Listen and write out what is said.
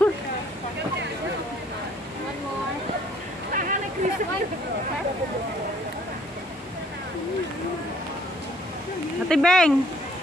Ate Beng.